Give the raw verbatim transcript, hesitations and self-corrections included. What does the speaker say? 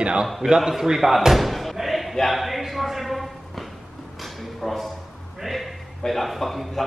You know, we've got the three bad ones. Ready? Yeah. Fingers crossed, everyone. Fingers crossed. Ready? Wait, that fucking, is that